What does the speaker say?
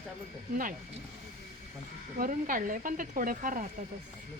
नाही, वरून काढलंय, पण ते थोडेफार राहतातच.